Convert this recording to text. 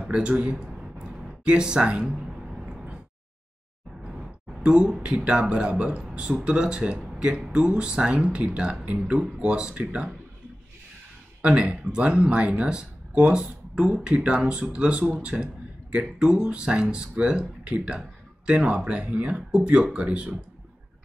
આપણે જોઈએ કે sine two theta બરાબર સૂત્ર છે કે two sine theta into cos theta અને one minus cos two થીટાનું સૂત્ર શું છે કે two sine square theta. તેનો આપણે અહીંયા ઉપયોગ કરીશું.